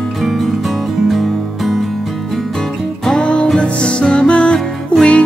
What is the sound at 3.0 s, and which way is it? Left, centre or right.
Music, centre.